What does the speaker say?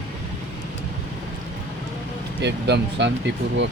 એકદમ શાંતિપૂર્વક.